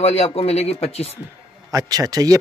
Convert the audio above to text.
वाली आपको मिलेगी 25 में। अच्छा, ये।